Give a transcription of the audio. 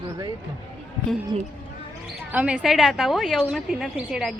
અમે સડ્યા હતા હો, એવું નથી, નથી સડ્યા.